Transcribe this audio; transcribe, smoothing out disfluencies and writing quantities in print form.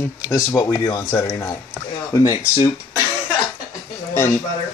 This is what we do on Saturday night. Yeah. We make soup and butter.